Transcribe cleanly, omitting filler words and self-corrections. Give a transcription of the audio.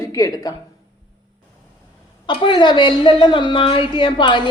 ഉരുക്കിയെടുക്കാം. അപ്പോൾ ഇതാ വെല്ലെല്ലാം നന്നായിട്ട് ഞാൻ പാനി.